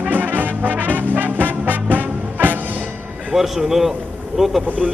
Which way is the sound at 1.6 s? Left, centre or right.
Right.